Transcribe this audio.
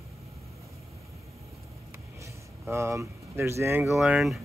There's the angle iron.